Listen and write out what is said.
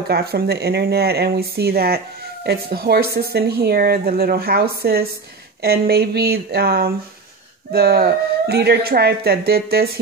Got from the internet, and we see that it's the horses in here, the little houses, and maybe the leader tribe that did this.